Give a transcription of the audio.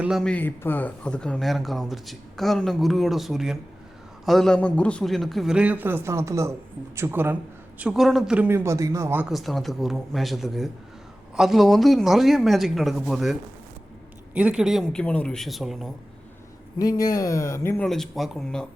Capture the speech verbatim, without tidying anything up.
எல்லாமே இப்போ அதுக்கான நேரம் காலம் வந்துருச்சு. காரணம் குருவோட சூரியன், அது இல்லாமல் குரு சூரியனுக்கு விரயத்த ஸ்தானத்தில் சுக்கிரன், சுக்கிரனும் திரும்பியும் பார்த்திங்கன்னா வாக்குஸ்தானத்துக்கு வரும் மேஷத்துக்கு. அதில் வந்து நிறைய மேஜிக் நடக்க போகுது. இதுக்கிடையே முக்கியமான ஒரு விஷயம் சொல்லணும். நீங்கள் நியூமராலஜி பார்க்கணுன்னா.